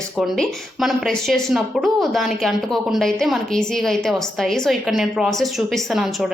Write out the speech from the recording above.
చేసుకోండి. మనం ప్రెస్ చేసినప్పుడు దానికి అంటుకోకుండా అయితే మనకి ఈజీగా అయితే వస్తాయి. సో ఇక్కడ నేను ప్రాసెస్ చూపిస్తున్నాను చూడండి.